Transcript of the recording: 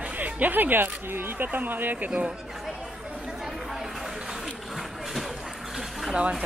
ギャーギャーっていう言い方もあれやけど。あら、ワンちゃん。